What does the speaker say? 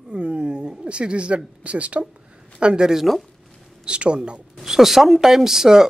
See, this is the system and there is no stone now. So sometimes